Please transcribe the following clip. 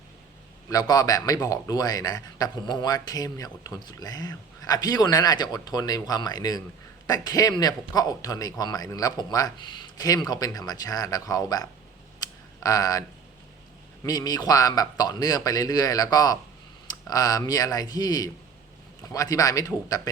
แล้วก็แบบไม่บอกด้วยนะ แต่ผมมองว่าเข้มเนี่ยอดทนสุดแล้วอ่ะพี่คนนั้นอาจจะอดทนในความหมายหนึ่งแต่เข้มเนี่ยผมก็อดทนในความหมายหนึ่งแล้วผมว่าเข้มเขาเป็นธรรมชาติแล้วเขาแบบ มีความแบบต่อเนื่องไปเรื่อยๆ แล้วก็ มีอะไรที่ ผมอธิบายไม่ถูกแต่เป็น